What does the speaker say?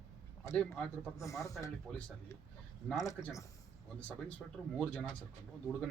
ಅದೇ ಅದ್ರ ಪಕ್ಕದ ಮಾರತಹಳ್ಳಿ ಪೊಲೀಸಲ್ಲಿ ನಾಲ್ಕು ಜನ, ಒಂದು ಸಬ್ ಇನ್ಸ್ಪೆಕ್ಟರ್, ಮೂರು ಜನ ಸೇರ್ಕೊಂಡು ಒಂದು ಹುಡುಗನ.